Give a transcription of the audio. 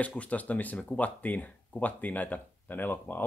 Keskustasta, missä me kuvattiin näitä tämän elokuvan.